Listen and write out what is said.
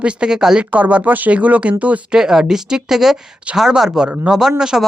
Office থেকে collect করবার পর সেগুলো কিন্তু ডিস্ট্রিক্ট থেকে ছাড়বার পর নবান্ন সভা।